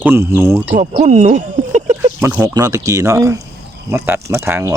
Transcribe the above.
คุณหนู ขอบคุณหนู มันหกเนาะตะกี้เนาะ มาตัดมาถาง